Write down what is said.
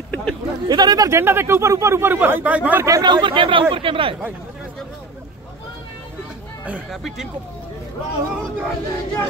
इधर इधर झंडा देख के ऊपर ऊपर ऊपर ऊपर ऊपर कैमरा, ऊपर कैमरा, ऊपर कैमरा है। अभी टीम को।